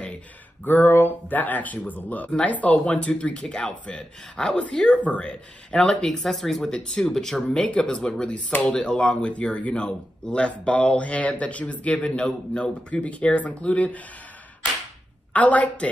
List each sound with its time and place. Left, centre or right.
0.7 s speech: left
3.4 s speech: centre
4.9 s speech: left
6.0 s speech: centre
6.6 s speech: centre
7.6 s speech: left
9.8 s speech: left
15.3 s speech: left